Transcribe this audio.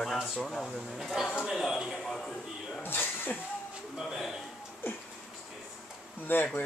La canzone, ovviamente. È troppo melodica, porco dio, eh. Va bene. Scherzo. Non è.